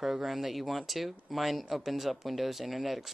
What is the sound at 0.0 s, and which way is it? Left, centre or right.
Speech, centre.